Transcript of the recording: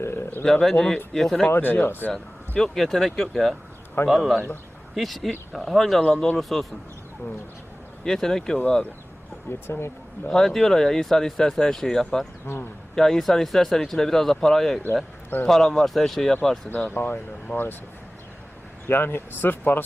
Ya bence Onun o yetenek de yok faciası. yani. Yok, yetenek yok ya. Vallahi. Hangi anlamda? Hiç hangi anlamda olursa olsun. Yetenek yok abi. Yetenek. Hani diyorlar ya, insan isterse her şeyi yapar. Ya insan istersen içine biraz da parayı ekle. Evet. Paran varsa her şeyi yaparsın abi. Aynen, maalesef. Yani sırf para.